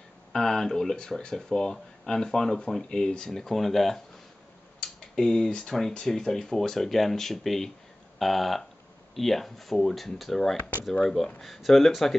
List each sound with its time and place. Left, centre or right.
0.3 s speech: centre
4.7 s a sound: centre
5.8 s speech: centre
10.6 s speech: left
11.4 s speech: centre